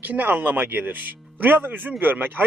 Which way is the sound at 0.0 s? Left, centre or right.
Right.